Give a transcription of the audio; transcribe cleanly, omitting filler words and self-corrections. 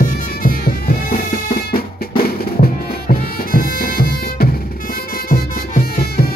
(no speech)